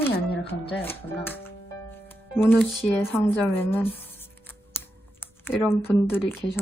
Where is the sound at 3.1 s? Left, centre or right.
Centre.